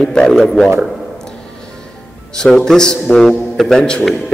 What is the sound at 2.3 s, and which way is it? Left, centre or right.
A man's voice, centre.